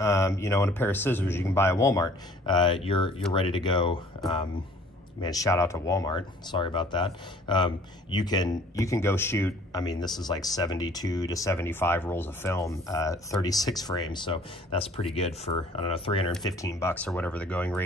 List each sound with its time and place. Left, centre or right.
0.0 s speech: centre
5.2 s speech: centre